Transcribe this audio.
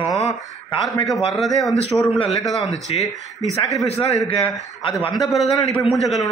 Dark makeup வர்றதே வந்து store ரூமில் லேட்டாக தான் வந்துச்சு. நீ சாக்ரிஃபைஸ் தான் இருக்க, அது வந்த பிறகு தானே நீ போய் மூஞ்ச கழுவணும்.